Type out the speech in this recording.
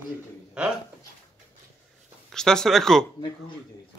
A? Šta si rekao? Ne kružite vi.